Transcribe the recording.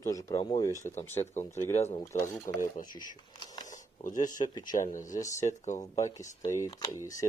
Тоже промою, если там сетка внутри грязная, ультразвуком я ее прочищу. Вот здесь все печально. Здесь сетка в баке стоит, и сетка.